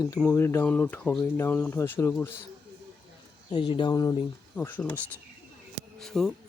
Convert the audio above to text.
কিন্তু মুভিটি ডাউনলোড হবে, ডাউনলোড হওয়া শুরু করছে। এই যে ডাউনলোডিং অপশন আসছে। সো।